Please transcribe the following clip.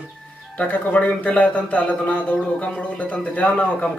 Taka ko badiyam tela tante ale do na do udu kam udu le tante jana kam.